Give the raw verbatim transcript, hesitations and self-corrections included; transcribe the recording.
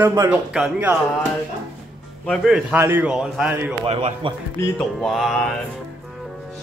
係咪錄緊㗎？喂，不如睇下呢個，睇下呢個，喂喂喂，呢度啊！